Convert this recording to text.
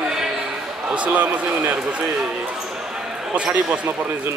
हौसलामा चाहिँ उनीहरूको चाहिँ पछाडि बस्न पर्ने जुन।